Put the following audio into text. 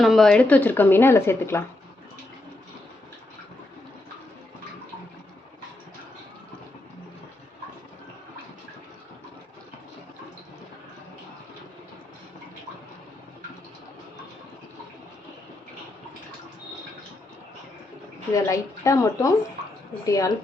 நம்ம எடுத்து வச்சுருக்க மீனை அதில் சேர்த்துக்கலாம். இதை லைட்டாக மட்டும் இப்படி.